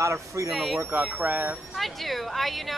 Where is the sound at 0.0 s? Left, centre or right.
Right.